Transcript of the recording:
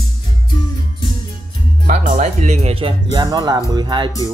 Bác nào lấy thì liên hệ cho em, giá nó là 12 triệu.